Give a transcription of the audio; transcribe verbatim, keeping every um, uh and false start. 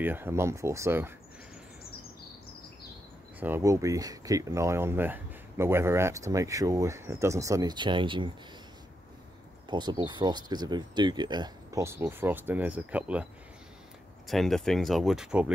A month or so. So I will be keeping an eye on the, my weather apps to make sure it doesn't suddenly change in possible frost, because if we do get a possible frost, then there's a couple of tender things I would probably